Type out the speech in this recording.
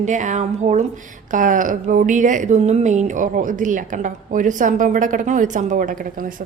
ആം ഹോളും ബോഡിയുടെ ഇതൊന്നും മെയിൻ ഇതില്ല. കണ്ടോ, ഒരു സംഭവം ഇവിടെ കിടക്കണം, ഒരു സംഭവം ഇവിടെ കിടക്കണം.